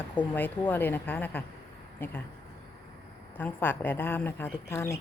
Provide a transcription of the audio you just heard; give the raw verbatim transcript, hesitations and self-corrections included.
คมไว้ทั่วเลยนะคะนะคะ นี่ค่ะ ทั้งฝักและด้ามนะคะ ทุกท่าน